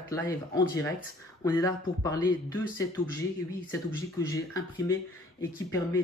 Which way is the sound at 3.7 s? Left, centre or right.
Centre.